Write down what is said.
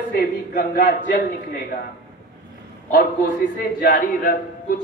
से भी गंगा जल निकलेगा। और कोशिशें जारी रख कुछ।